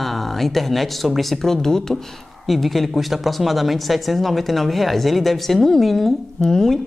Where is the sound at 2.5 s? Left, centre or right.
Centre.